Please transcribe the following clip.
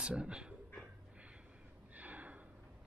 That's it.